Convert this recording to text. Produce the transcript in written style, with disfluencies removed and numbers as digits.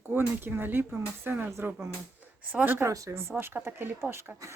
Коників наліпимо, все нам зробимо. Свашка, Запрошуємо. Свашка таки ліпашка.